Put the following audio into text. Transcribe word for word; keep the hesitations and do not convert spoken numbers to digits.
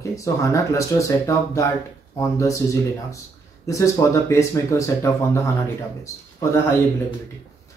Okay, so HANA cluster setup that on the SUSE Linux. This is for the pacemaker setup on the HANA database for the high availability.